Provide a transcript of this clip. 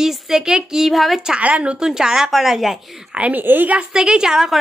বীজ থেকে কিভাবে চারা, নতুন চারা করা যায়। আর আমি এই গাছ থেকেই চারা করা।